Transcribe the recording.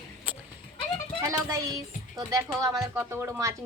Hello guys, তো দেখো আমাদের কত বড় মাছ।